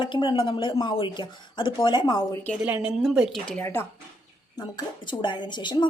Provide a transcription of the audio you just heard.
തിളയ്ക്കുമ്പോഴാണല്ലോ നമ്മൾ മാവ് ഒഴിക്കുക, അതുപോലെ മാവ് ഒഴിക്കുക. ഇതിൽ എണ്ണയൊന്നും പറ്റിയിട്ടില്ല കേട്ടോ. നമുക്ക് ചൂടായതിന് ശേഷം.